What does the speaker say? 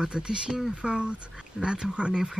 Wat er te zien valt. Laten we gewoon even